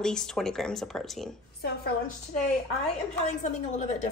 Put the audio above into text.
Least 20 grams of protein. So for lunch today, I am having something a little bit different.